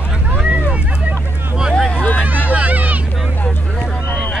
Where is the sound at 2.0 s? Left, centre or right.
Left.